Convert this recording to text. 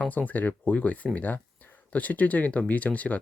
상승세를 보이고 있습니다. 또 실질적인 또 미 증시가